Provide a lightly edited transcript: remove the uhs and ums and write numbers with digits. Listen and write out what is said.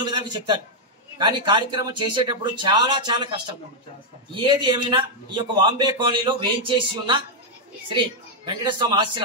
విధాలుగా చెప్తారు. కానీ కార్యక్రమం చేసేటప్పుడు చాలా చాలా కష్టం. ఏది ఏమైనా ఈ యొక్క వాంబే కాలనీలో వేయించేసి ఉన్న శ్రీ వెంకటేశ్వర స్వామి ఆశీస్సులు.